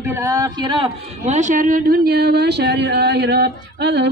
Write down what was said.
Bil akhirah wa syarril dunya wa syarril akhirah.